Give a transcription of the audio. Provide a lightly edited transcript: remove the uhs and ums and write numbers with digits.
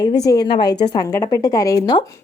ചെയ്യുന്ന വൈജ സങ്കടപ്പെട്ട് കരയുന്നു.